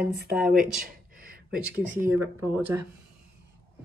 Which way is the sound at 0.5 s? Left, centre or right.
Right.